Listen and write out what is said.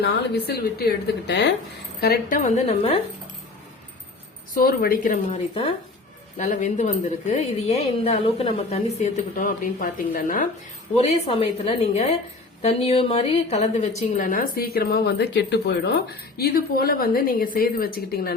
4 whistle விட்டு எடுத்துக்கிட்டேன். கரெக்டா வந்து நம்ம சோறு வடிக்கிற மாதிரி தான் நல்லா வெந்து வந்திருக்கு. இது ஏன் இந்த அளவுக்கு நம்ம தண்ணி சேர்த்துக்கிட்டோம் அப்படின்னு பாத்தீங்கன்னா, ஒரே சமயத்துல நீங்க தண்ணியும் மாதிரி கலந்து வச்சீங்களன்னா சீக்கிரமா வந்து கெட்டு போயிடும். இது போல வந்து நீங்க செய்து வச்சுக்கிட்டீங்கன்னா.